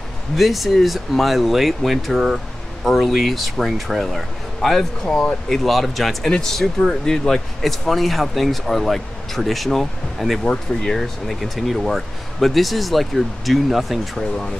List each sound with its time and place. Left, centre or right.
0.4 s speech: centre